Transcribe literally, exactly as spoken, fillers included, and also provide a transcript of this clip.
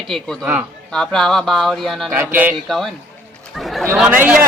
ટેકો તો હા. આપણે આવા બાવળિયાના ને કારણ કે- ટેકા હોય ને. એવો નહીં યાર.